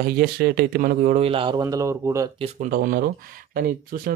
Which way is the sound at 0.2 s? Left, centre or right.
Right.